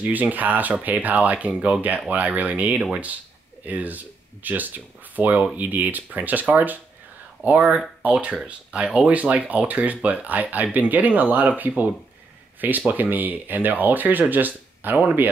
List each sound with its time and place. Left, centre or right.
0.0 s speech: right
8.1 s speech: right